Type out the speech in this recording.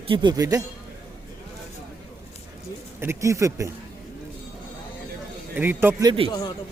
কি পেঁপে এটা? এটা কি পেঁপে? এটা কি টপ লেডি?